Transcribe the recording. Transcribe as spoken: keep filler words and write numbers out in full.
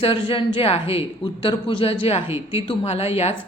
विसर्जन जे आहे, उत्तरपूजा जी आहे ती तुम्हाला याच.